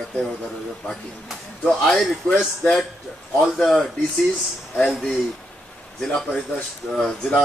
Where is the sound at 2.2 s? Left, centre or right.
Left.